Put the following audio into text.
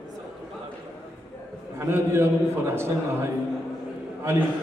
Waxaan aad iyo aada ugu faraxsannahay Cali.